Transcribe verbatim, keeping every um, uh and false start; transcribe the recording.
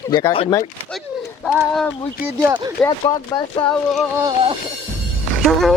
દેખાડ કરી મારી. આ મૂકી દ્યો, એ કોક બસાવો.